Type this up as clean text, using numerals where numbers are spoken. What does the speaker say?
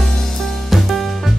(no speech)